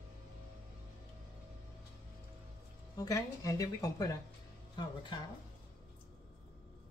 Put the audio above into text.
Okay, and then we're going to put our ricotta.